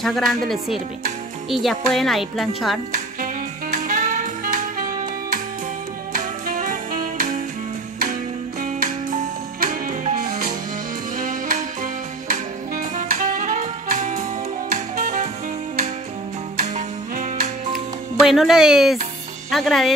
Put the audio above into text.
Grande les sirve y ya pueden ahí planchar. Bueno, les agradezco.